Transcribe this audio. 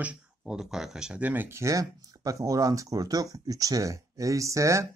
Olduk arkadaşlar. Demek ki bakın orantı kurduk. 3'e E ise.